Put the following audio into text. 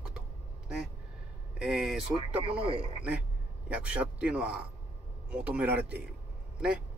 と。ね。そういったものをね、役者っていうのは求められている。ね。